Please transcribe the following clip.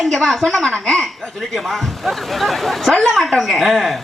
இங்க வா சொன்னமா நாங்க? சொல்லிட்டியம்மா. சொல்ல மாட்டோங்க.